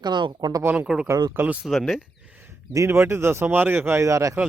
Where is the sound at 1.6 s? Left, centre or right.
Centre.